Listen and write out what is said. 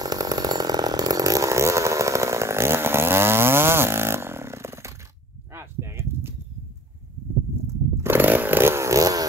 Gosh dang it.